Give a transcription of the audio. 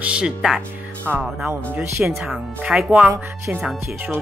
世代。好，那我们就现场开光，现场解说。